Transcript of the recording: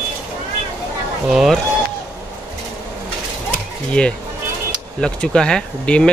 और ये लग चुका है।